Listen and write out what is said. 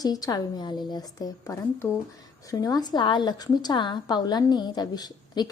चावी मिळालेली असते, परंतु श्रीनिवासला लक्ष्मीच्या पावलांनी त्या.